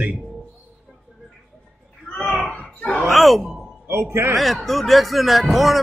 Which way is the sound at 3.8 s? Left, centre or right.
Right.